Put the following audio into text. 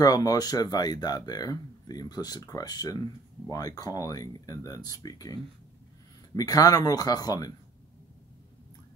Moshe Vayidaber, the implicit question, why calling and then speaking? Mikan amru chachamim.